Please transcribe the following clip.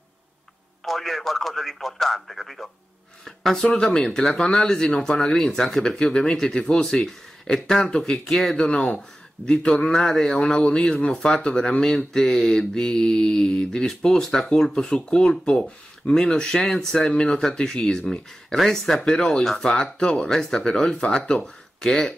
cogliere qualcosa di importante, capito? Assolutamente, la tua analisi non fa una grinza, anche perché ovviamente i tifosi è tanto che chiedono di tornare a un agonismo fatto veramente di risposta colpo su colpo, meno scienza e meno tatticismi. Resta però il fatto che è